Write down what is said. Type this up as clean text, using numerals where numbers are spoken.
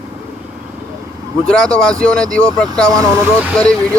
ગુજરાતવાસીઓને દીવો પ્રગટાવવાનો અનુરોધ કરી વિડીયો.